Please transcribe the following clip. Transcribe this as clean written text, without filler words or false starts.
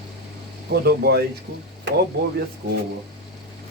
Вподобаєчку обов'язково.